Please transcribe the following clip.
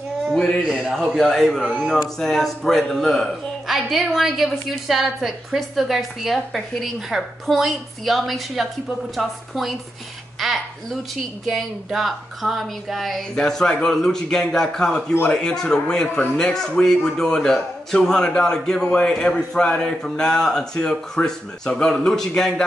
with it, and I hope y'all able to, you know what I'm saying, spread the love. I did want to give a huge shout out to Crystal Garcia for hitting her points. Y'all make sure y'all keep up with y'all's points at LucciGang.com, you guys. That's right. Go to LucciGang.com if you want to enter the win for next week. We're doing the $200 giveaway every Friday from now until Christmas. So go to LucciGang.com.